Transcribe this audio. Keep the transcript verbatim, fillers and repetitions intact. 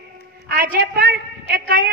આજે પણ એ કર્ણ.